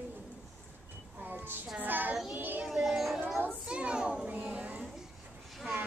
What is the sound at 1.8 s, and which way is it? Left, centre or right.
Child singing, right.